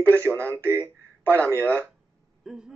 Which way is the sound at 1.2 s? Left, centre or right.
Left.